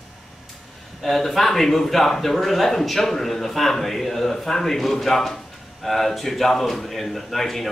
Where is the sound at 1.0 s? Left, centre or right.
Centre.